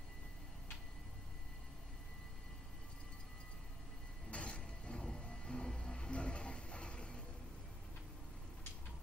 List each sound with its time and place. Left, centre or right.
4.3 s vehicle: left